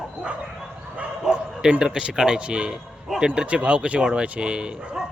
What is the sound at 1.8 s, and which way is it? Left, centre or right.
A man's voice, centre.